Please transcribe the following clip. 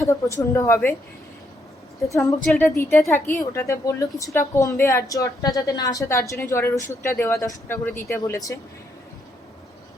তো প্রচণ্ড হবে। তো থ্রম্বোক্সেলটা দিতে থাকি, ওটাতে বললো কিছুটা কমবে, আর জ্বরটা যাতে না আসে তার জন্য জ্বরের ওষুধটা দেওয়া 10টা করে দিতে বলেছে।